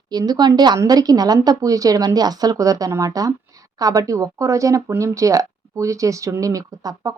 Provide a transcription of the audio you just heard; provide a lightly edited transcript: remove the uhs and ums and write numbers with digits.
ఎందుకంటే అందరికీ నెలంతా పూజ చేయడం అనేది అస్సలు కుదరదు అనమాట. కాబట్టి ఒక్కరోజైనా పుణ్యం పూజ చేసి చూడండి, మీకు తప్పకుండా.